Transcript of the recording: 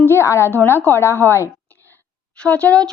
আরাধনা করা হয়। সচরাচর।